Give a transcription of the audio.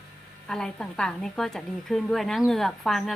อะไรต่างๆนี่ก็จะดีขึ้นด้วยนะเหงือกฟัน